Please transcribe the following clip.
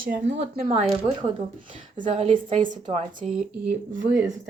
Ну, от немає виходу взагалі з цієї ситуації. І ви з